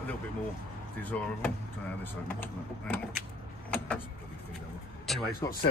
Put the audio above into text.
A little bit more desirable. I don't know how this opens, but hang on. This bloody thing don't work. Anyway, it's got